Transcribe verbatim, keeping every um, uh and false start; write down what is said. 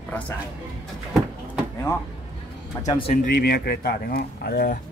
Perasaan. Tengok. Macam sendiri punya kereta, tengok ada.